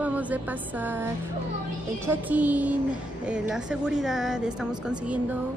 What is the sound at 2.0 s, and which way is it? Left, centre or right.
A woman's voice, centre.